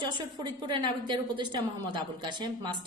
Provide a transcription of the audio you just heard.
যশোর ফরিদপুরের নাবিকদের উপদেষ্টা মোহাম্মদ আবুল কাশেম।